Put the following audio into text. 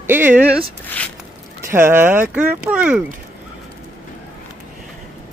Is Tucker approved.